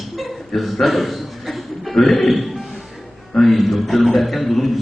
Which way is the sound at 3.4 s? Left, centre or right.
Centre.